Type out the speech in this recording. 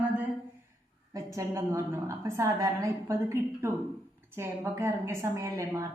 അത് വെച്ചിട്ടുണ്ടെന്ന് പറഞ്ഞു. അപ്പം സാധാരണ ഇപ്പം അത് കിട്ടും, ചേമ്പൊക്കെ ഇറങ്ങിയ സമയമല്ലേ.